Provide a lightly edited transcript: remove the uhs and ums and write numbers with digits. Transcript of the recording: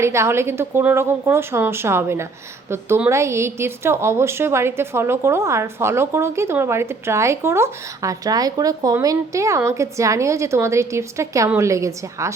তাহলে কিন্তু কোনো রকম কোনো সমস্যা হবে না। তো তোমরা এই টিপসটা অবশ্যই বাড়িতে ফলো করো, আর ফলো করো কি তোমরা বাড়িতে ট্রাই করো, আর ট্রাই করে কমেন্টে আমাকে জানিও যে তোমাদের এই টিপসটা কেমন লেগেছে।